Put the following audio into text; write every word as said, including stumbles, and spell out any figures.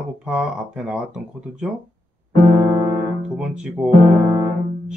파 앞에 나왔던 코드죠. 두 번 치고.